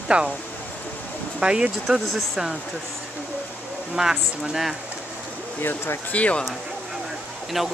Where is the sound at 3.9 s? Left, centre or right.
Centre.